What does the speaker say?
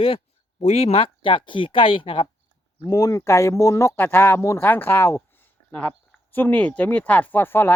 ปุ๋ยหมักจากขี้ไก่นะครับ มูลไก่มูลนกกระทามูลค้างคาว นะครับซุมนี้จะมีธาตุฟอสฟอรัส